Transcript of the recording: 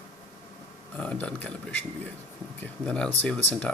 Done calibration. Okay, then I'll save this entire.